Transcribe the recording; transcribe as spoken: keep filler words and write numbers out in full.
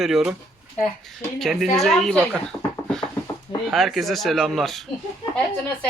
Veriyorum. Heh. Selam Kendinize iyi bakın. Herkese selamlar. Hepsine.